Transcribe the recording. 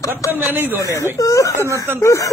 बर्तन मैं नहीं धोने भाई, बर्तन।